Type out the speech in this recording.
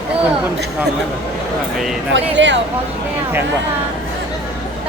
คุณน้องนั่นเหรอน้องไอ้นั่น ออกอีกแล้ว ออกอีกแล้ว แข็งบ่